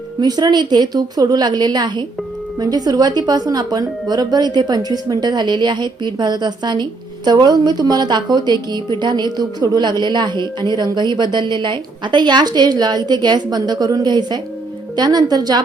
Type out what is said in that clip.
मिश्रण इथे तूप सोडू लागलेलं आहे. म्हणजे सुरुवातीपासून आपण बरोबर इथे 25 मिनिटं झालेली आहेत पीठ भाजत असताना. जवळून मी तुम्हाला दाखवते की पिठाने तूप सोडू लागलेलं आहे आणि रंगही बदललेला आहे. आता या स्टेजला इथे गॅस बंद करून घ्यायचा आहे. त्यानंतर ज्या